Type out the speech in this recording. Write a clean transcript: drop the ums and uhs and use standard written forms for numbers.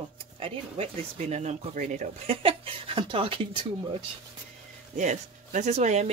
I didn't wet this bin and I'm covering it up. I'm talking too much. Yes, this is why I